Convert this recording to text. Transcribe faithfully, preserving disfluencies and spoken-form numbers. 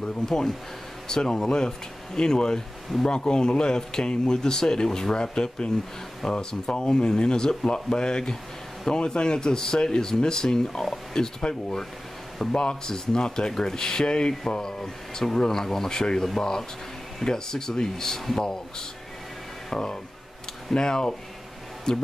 Believe I'm pointing. Set on the left. Anyway, the Bronco on the left came with the set. It was wrapped up in uh, some foam and in a Ziploc bag. The only thing that the set is missing is the paperwork. The box is not that great a shape, uh, so we're really not gonna show you the box. I got six of these logs. Uh, now, the